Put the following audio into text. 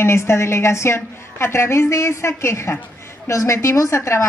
En esta delegación. A través de esa queja nos metimos a trabajar.